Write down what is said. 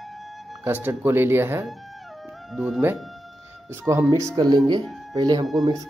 Custard को ले लिया है दूध में, इसको हम मिक्स कर लेंगे। पहले हमको मिक्स।